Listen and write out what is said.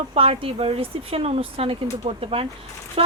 Party বা reception অনুষ্ঠানে কিন্তু পড়তে পারেন।